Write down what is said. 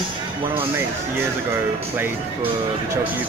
One of my mates years ago played for the Chelsea Youth.